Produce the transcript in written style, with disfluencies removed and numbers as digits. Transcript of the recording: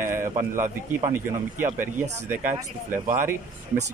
πανελλαδική πανυγειονομική απεργία στις 16 του Φλεβάρη με.